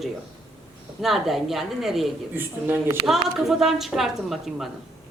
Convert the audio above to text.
Nereden geldi, nereye girdi? Üstünden geçerek. Ha, kafadan çıkartın bakayım bana.